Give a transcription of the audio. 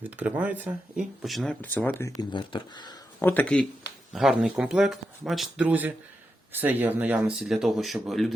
Відкривається і починає працювати інвертор. От такий гарний комплект, бачите, друзі. Все є в наявності для того, щоб людина.